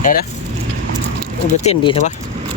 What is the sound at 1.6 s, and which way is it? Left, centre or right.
Speech, centre.